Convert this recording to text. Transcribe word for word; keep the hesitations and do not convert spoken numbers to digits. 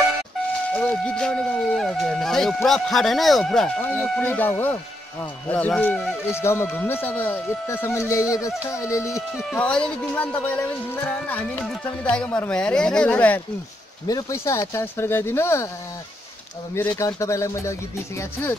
अब गीत गाउने गाउँ यो हजुर हेर्नुहोस् है। यो पुरा फाट होइन यो पुरा? अँ, यो पुरै गाउँ हो। ल, ल। हजुर यस गाउँमा घुम्नुहोस्। अब यतासम्म ल्याइएको छ अलिअलि। अलिअलि दिउँला नि तपाईँलाई पनि, जिन्दा रहनु, हामी नि बुझ्छौँ नि दाइको मर्म यार। ए कुरा यार। मेरो पैसा ट्रान्सफर गरिदिनु। अब मेरो एकाउन्ट तपाईँलाई मैले अघि दिइसकेको छु।